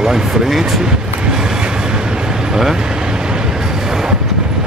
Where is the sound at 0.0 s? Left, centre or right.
Centre.